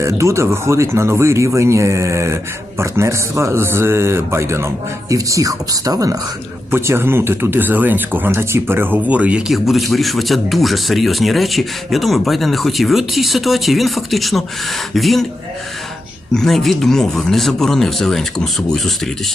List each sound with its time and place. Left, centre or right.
0.0 s speech: right
5.1 s speech: right
6.7 s speech: right
9.5 s speech: centre
16.3 s speech: centre